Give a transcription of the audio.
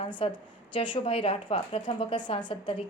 સાંસદ જશુભાઈ રાઠવા પ્રથમ વખત સાંસદ તરીકે.